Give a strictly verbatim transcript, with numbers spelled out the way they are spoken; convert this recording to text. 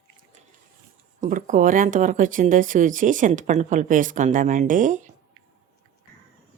ఇప్పుడు కూర ఎంతవరకు వచ్చిందో చూసి చింతపండు పులుపు వేసుకుందామండి.